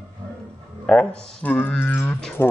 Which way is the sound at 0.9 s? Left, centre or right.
Left.